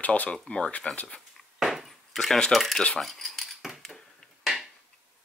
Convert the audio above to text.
It's also more expensive. This kind of stuff, just fine.